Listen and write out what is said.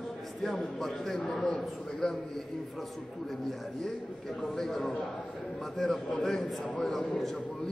Stiamo battendo molto sulle grandi infrastrutture viarie che collegano Matera a Potenza, poi la Murgia.